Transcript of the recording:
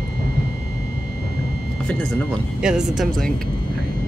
I think there's another one. Yeah, there's a Thameslink.